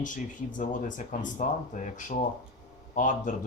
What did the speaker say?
Інший вхід заводиться константа, якщо adder.